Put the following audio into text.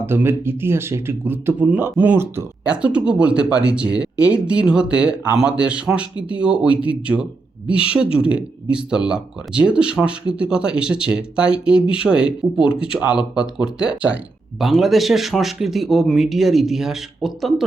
মাধ্যমের ইতিহাসে একটি গুরুত্বপূর্ণ মুহূর্ত। এতটুকু বলতে পারি যে এই দিন হতে আমাদের সংস্কৃতি ও ঐতিহ্য বিশ্বজুড়ে বিস্তার লাভ করে। যেহেতু সংস্কৃতির কথা এসেছে, তাই এ বিষয়ে উপর কিছু আলোকপাত করতে চাই। বাংলাদেশের সংস্কৃতি ও মিডিয়ার ইতিহাস অত্যন্ত।